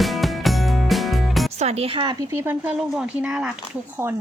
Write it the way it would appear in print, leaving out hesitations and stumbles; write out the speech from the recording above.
สวัสดีค่ะ พี่ๆเพื่อนๆลูกดวงที่น่ารักทุกคน